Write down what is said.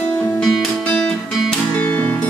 (no speech)